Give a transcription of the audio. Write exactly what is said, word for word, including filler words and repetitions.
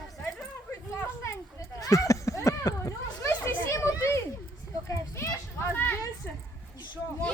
В смысле сім один? Вас більше?